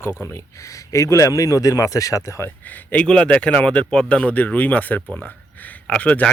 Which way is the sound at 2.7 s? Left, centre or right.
Left.